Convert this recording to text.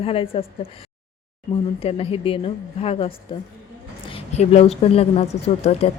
घालायचं असतं, म्हणून त्यांना हे देणं भाग असतं. हे ब्लाऊज पण लग्नाचंच होतं. त्यात.